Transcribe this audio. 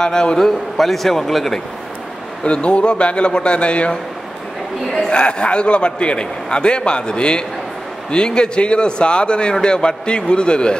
ஒரு பலிசை உங்களுக்கு கிடைக்கும். ஒரு 100 ரூபா பேங்கில் போட்டால் என்ன செய்யும்? அதுக்குள்ள வட்டி கிடைக்கும். அதே மாதிரி நீங்கள் செய்கிற சாதனையினுடைய வட்டி குரு தருவார்.